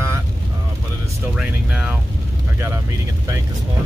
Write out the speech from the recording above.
But it is still raining now. I got a meeting at the bank this morning.